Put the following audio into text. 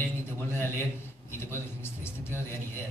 Y te vuelven a leer y te pueden decir, este tío no tenía ni idea.